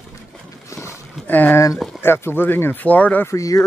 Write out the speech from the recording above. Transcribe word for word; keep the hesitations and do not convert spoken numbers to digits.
And after living in Florida for years,